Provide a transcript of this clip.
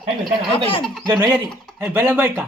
Hi bye, hi bye. ఇక నొయ్యది. High బెల్లం bike.